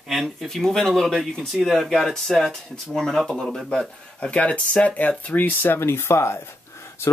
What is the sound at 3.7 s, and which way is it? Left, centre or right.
Speech, left.